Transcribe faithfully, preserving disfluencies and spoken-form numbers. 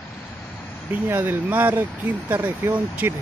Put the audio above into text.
Viña del Mar, quinta región, Chile.